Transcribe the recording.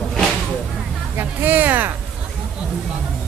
อย่างเท่อะ